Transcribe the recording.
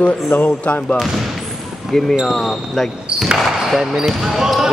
Do it the whole time, but give me like 10 minutes.